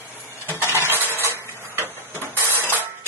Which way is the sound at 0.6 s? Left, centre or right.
Right.